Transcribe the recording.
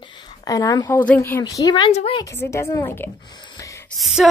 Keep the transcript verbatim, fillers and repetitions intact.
and I'm holding him, he runs away because he doesn't like it. So.